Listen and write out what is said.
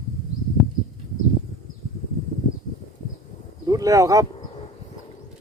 หลุดแล้วครับ